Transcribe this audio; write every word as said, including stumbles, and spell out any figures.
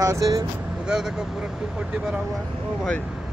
यहाँ से उधर देखो पूरा टू फोर्टी भरा हुआ है। ओ भाई।